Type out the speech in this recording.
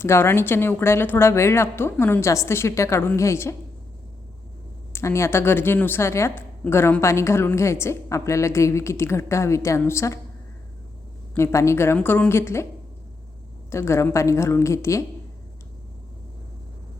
गावरानी चणे उकडायला थोडा वेळ लागतो, म्हणून जास्त शिट्ट्या काढून घ्यायच्या. आणि आता गरजेनुसार यात गरम पाणी घालून घ्यायचे. आपल्याला ग्रेव्ही किती घट्ट हवी त्यानुसार. मी पाणी गरम करून घेतले, तर गरम पाणी घालून घेते.